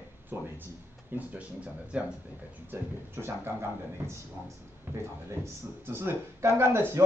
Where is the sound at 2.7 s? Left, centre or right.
Right.